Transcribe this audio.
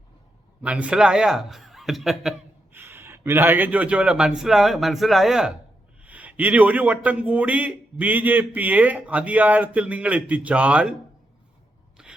മനസ്സിലായ? വിനായകൻ ചോദിച്ച പോലെ മനസ്സിലായ? ഇനി ഒരു വട്ടം കൂടി ബിജെപിയെ അധികാരത്തിൽ നിങ്ങൾ എത്തിച്ചാൽ.